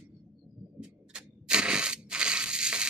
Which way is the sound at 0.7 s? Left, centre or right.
Centre.